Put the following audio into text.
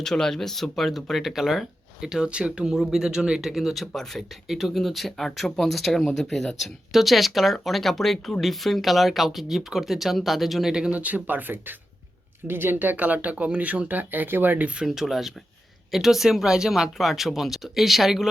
চলে আসবে সুপার দুপার একটা কালার। এটা হচ্ছে একটু মুরব্বীদের জন্য, এটা কিন্তু হচ্ছে পারফেক্ট। এটাও কিন্তু হচ্ছে 850 টাকার মধ্যে পেয়ে যাচ্ছেন। এটা হচ্ছে অ্যাশ কালার। অনেক কাপড়ে একটু ডিফারেন্ট কালার কাউকে গিফট করতে চান, তাদের জন্য এটা কিন্তু হচ্ছে পারফেক্ট। ডিজাইনটা, কালারটা, কম্বিনেশনটা একেবারে ডিফারেন্ট চলে আসবে। এটাও সেম প্রাইজে মাত্র 850। তো এই শাড়িগুলো।